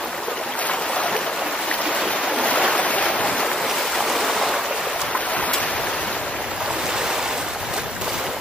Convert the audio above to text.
(no speech)